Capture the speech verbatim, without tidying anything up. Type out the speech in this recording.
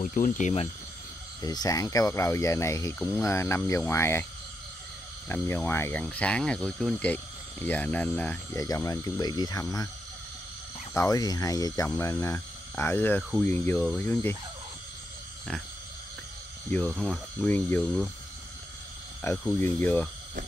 Cô chú anh chị mình thì sáng cái bắt đầu giờ này thì cũng năm giờ ngoài rồi, năm giờ ngoài gần sáng rồi cô chú anh chị. Giờ nên vợ chồng lên chuẩn bị đi thăm ha. Tối thì hai vợ chồng lên ở khu vườn dừa của chú anh chị. À, dừa không à, nguyên vườn luôn, ở khu vườn dừa.